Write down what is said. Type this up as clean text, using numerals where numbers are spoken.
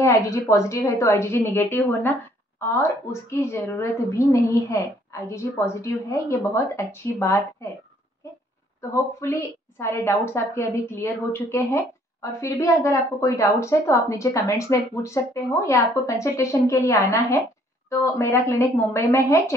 IgG positive है तो IgG negative होना, और उसकी ज़रूरत भी नहीं है। आईजीजी पॉजिटिव है ये बहुत अच्छी बात है। तो होपफुली सारे डाउट्स आपके अभी क्लियर हो चुके हैं। और फिर भी अगर आपको कोई डाउट्स है तो आप नीचे कमेंट्स में पूछ सकते हो, या आपको कंसल्टेशन के लिए आना है तो मेरा क्लिनिक मुंबई में है।